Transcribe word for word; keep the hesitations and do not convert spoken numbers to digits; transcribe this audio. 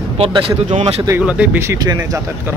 পদ্মা সেতু, যমুনা সেতু এগুলোতেই বেশি ট্রেনে যাতায়াত করা।